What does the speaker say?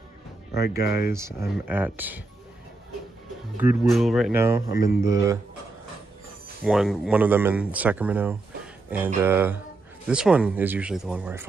All right, guys, I'm at Goodwill right now. I'm in the one of them in Sacramento, and this one is usually the one where I find.